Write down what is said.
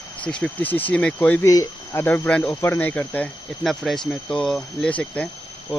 650 cc में कोई भी other brand offer नहीं करता है इतना प्राइस में, तो ले सकते हैं। और।